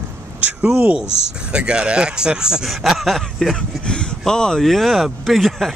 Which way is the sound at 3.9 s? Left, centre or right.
Centre.